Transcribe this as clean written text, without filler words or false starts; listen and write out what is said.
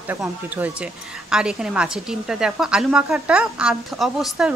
Complete হয়েছে। আর এখানে মাছের ডিমটা দেখো, আলু মাখাটা আধ অবস্থায়।